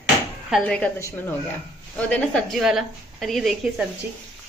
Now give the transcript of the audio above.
हलवे का दुश्मन हो गया। वो देना सब्जी वाला। और ये देखिए सब्जी।